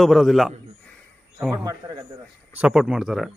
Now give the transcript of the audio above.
ಬರೋದಿಲ್ಲ. ಸಪೋರ್ಟ್ ಮಾಡ್ತಾರೆ.